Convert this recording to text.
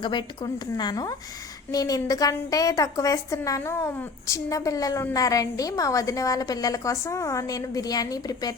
పెట్టుకుంటున్నాను. నేను ఎందుకంటే తక్కువ వేస్తున్నాను, చిన్న పిల్లలు ఉన్నారండి. మా వదిన వాళ్ళ పిల్లల కోసం నేను బిర్యానీ ప్రిపేర్.